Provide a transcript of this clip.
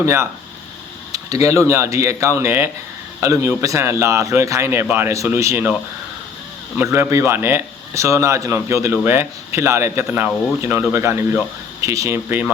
များတကယ်လို့များဒီ account နဲ့အဲ့လိုမျိုးပိုက်ဆံလာလွှဲခိုင်းနေပါတယ်ဆိုလို့ရှိရင်တော့မလွှဲပေးပါနဲ့။စောစောကကျွန်တော်ပြောသလိုပဲဖြစ်လာတဲ့ပြဿနာကိုကျွန်တော်တို့ဘက်ကနေပြီးတော့ဖြေရှင်းပေးမှာ။